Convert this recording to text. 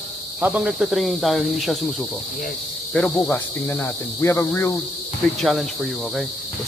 Habang nagta-training tayo, hindi siya sumusuko. Yes. Pero bukas, tingnan natin. We have a real big challenge for you, okay? So